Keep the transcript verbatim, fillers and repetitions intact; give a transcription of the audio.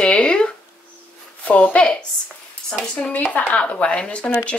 Four bits. So I'm just gonna move that out of the way. I'm just gonna just